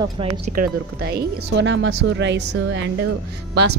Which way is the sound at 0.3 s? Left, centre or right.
Right.